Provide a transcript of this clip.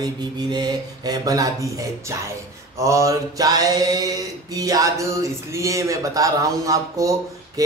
बीबी ने बना दी है चाय। और चाय की याद इसलिए मैं बता रहा हूँ आपको कि।